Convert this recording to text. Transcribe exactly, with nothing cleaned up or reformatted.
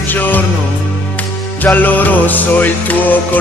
Giorno, giallo rosso il tuo colore.